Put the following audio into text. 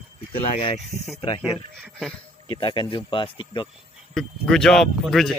Itulah guys, terakhir kita akan jumpa stick dog. Good job, good.